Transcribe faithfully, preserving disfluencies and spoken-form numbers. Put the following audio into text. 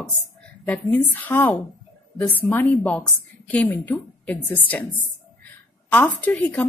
That means how this money box came into existence. After he